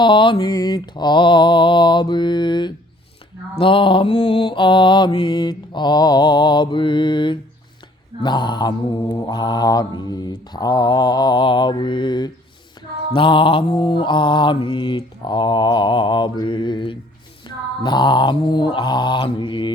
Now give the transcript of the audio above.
아미타불, 나무 아미타불, 나무 아미타불, 나무 아미타불, 나무 아미.